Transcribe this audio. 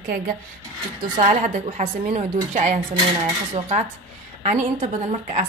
Keega tusaale hadda waxaa sameynaya doolsho ayaan sameynaya. Kasoo qaat ani inta badan marka.